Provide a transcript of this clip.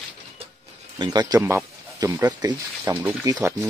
Mình có chùm bọc, chùm rất kỹ, trồng đúng kỹ thuật.